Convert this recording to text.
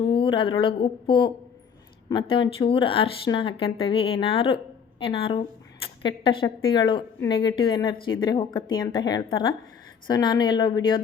ಚೂರು ಅದ್ರೊಳಗೆ ಉಪ್ಪು ಮತ್ತು ಒಂಚೂರು ಅರ್ಶಿನ ಹಾಕ್ಯಂತೇವೆ. ಏನಾರು ಕೆಟ್ಟ ಶಕ್ತಿಗಳು, ನೆಗೆಟಿವ್ ಎನರ್ಜಿ ಇದ್ದರೆ ಹೋಕತಿ ಅಂತ ಹೇಳ್ತಾರೆ. ಸೊ ನಾನು ಎಲ್ಲೋ ವಿಡಿಯೋ.